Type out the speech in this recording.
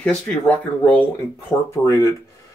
History of Rock and Roll Incorporated.